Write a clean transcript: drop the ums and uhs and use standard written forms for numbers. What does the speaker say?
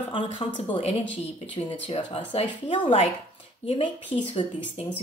Uncomfortable energy between the two of us. So I feel like you make peace with these things.